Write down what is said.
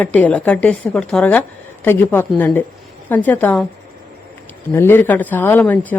కట్టేయాలి. కట్టేస్తే కూడా త్వరగా తగ్గిపోతుందండి. అంచేత నల్లేరు కట్ట చాలా మంచి.